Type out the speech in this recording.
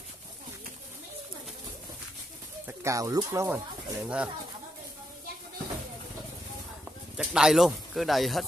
Ta cào lúc nó rồi anh em thấy không? Chắc đầy luôn, cứ đầy hết.